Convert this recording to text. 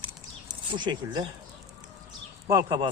Bu şekilde bal kabağı.